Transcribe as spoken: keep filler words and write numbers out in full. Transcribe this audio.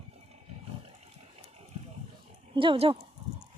যাও যাও।